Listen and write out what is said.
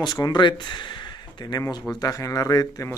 Con red, tenemos voltaje en la red, hemos